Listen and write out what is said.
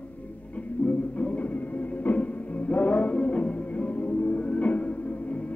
If you ever go, darling,